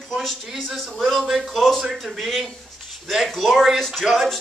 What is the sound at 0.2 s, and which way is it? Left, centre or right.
Speech, centre.